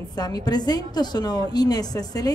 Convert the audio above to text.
Mi presento, sono Ines Seletti.